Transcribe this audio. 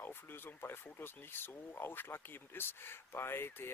Auflösung bei Fotos nicht so ausschlaggebend ist. Bei der